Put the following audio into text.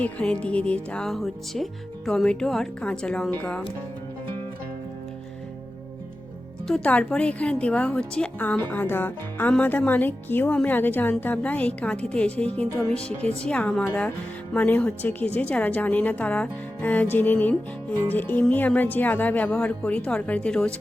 এখানে দিয়ে দিয়ে দেওয়া হচ্ছে টমেটো আর কাঁচা লঙ্কা। তো তারপরে এখানে দেওয়া হচ্ছে আম আদা। আম আদা মানে কিও আমি আগে জানতাম না, এই কাঁথিতে এসেই কিন্তু আমি শিখেছি। আম আদা মানে হচ্ছে কি যে যারা জানে না তারা জেনে নিন যে এমনি আমরা যে আদা ব্যবহার করি তরকারিতে রোজ।